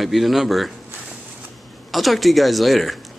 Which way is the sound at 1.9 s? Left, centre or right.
Centre.